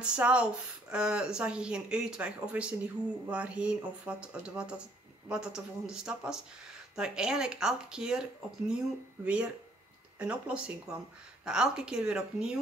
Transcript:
Zelf zag je geen uitweg of wist je niet hoe, waarheen of wat dat de volgende stap was. Dat eigenlijk elke keer opnieuw weer een oplossing kwam. Dat elke keer weer opnieuw.